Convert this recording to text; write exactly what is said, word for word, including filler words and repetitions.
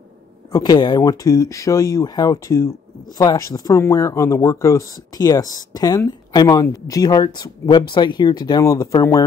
Okay, I want to show you how to flash the firmware on the Wurkkos T S ten. I'm on G-Heart's website here to download the firmware.